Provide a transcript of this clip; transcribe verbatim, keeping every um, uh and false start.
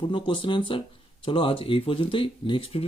পূর্ণ question answer. চলো, আজ এই পর্যন্তই। নেক্সট।